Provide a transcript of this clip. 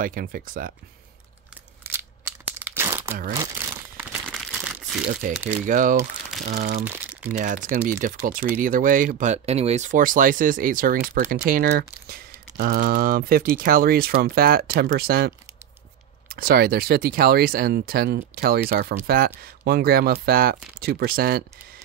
I can fix that. All right. Let's see. Okay, here you go. Yeah, it's going to be difficult to read either way, but anyways, 4 slices, 8 servings per container. 50 calories from fat, 10%. Sorry, there's 50 calories and 10 calories are from fat. 1 gram of fat, 2%.